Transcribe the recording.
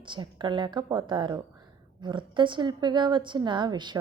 చెక్కలేకపోతారు. వృద్ధ శిల్పిగా వచ్చిన.